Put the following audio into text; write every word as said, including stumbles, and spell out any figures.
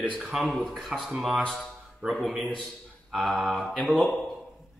It has come with customized RoboMinis uh, envelope.